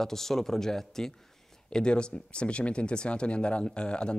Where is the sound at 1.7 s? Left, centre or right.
Left.